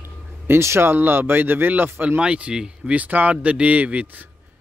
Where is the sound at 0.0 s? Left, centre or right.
Right; by 3.0 s centre.